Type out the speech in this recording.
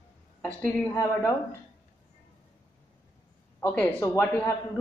Still you have a doubt? Okay, so what you have to do?